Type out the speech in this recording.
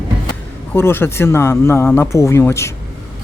Хороша ціна на наповнювач.